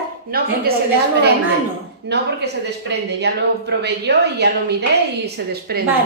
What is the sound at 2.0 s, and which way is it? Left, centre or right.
Speech, right.